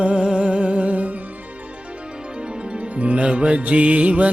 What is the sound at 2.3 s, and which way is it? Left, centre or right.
Music, right.